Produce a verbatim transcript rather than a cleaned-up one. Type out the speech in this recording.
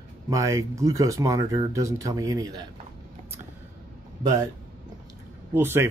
My glucose monitor doesn't tell me any of that. But we'll save.